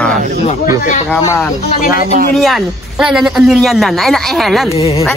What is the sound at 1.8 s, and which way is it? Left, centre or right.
Speech, left.